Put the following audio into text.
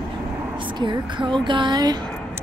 Scarecrow guy.